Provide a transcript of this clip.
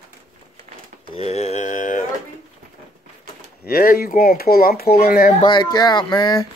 Yeah. Yeah, you gonna pull. I'm pulling that bike out, man.